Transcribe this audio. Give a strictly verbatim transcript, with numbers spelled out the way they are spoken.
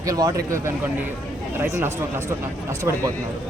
ఒకవేళ వాటర్ ఎక్కువైపోయి అనుకోండి, రైతులు నష్టం నష్ట నష్టపడిపోతున్నారు.